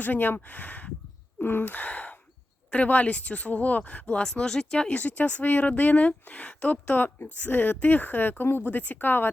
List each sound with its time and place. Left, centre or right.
0.0 s speech: left
1.4 s gasp: left
2.6 s speech: left
4.2 s speech: centre
4.9 s speech: left